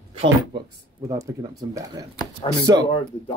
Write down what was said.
comic books without picking up some Batman. I mean, you are the